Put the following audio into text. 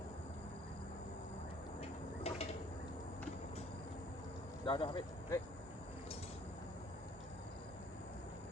Dah, dah, ambil. Baik.